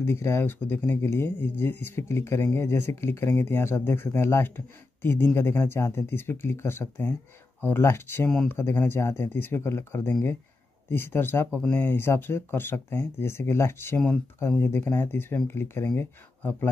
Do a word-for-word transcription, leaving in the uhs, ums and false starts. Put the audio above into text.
दिख रहा है उसको देखने के लिए इस, इस पर क्लिक करेंगे। जैसे क्लिक करेंगे तो यहाँ से आप देख सकते हैं लास्ट तीस दिन का देखना चाहते हैं तो इस पर क्लिक कर सकते हैं, और लास्ट छः मंथ का देखना चाहते हैं तो इस पर कर, कर देंगे। तो इसी तरह से आप अपने हिसाब से कर सकते हैं। तो जैसे कि लास्ट छः मंथ का मुझे देखना है तो इस पर हम क्लिक करेंगे और अप्लाई।